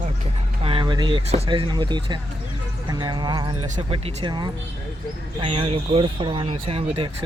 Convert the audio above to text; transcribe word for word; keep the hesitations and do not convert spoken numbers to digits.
Okay, અહીંયા બધી exercise ને બધું છે અને એમાં લસરપટ્ટી છે. એમાં અહીંયા ઓલું ગોળ ફરવાનું છે, બધું.